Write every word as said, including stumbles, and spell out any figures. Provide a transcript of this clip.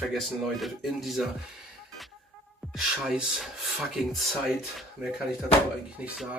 Vergessen, Leute, in dieser scheiß fucking Zeit. Mehr kann ich dazu eigentlich nicht sagen.